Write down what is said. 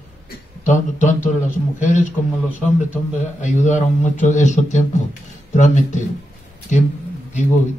Tanto las mujeres como los hombres también ayudaron mucho ese tiempo, trámite, digo.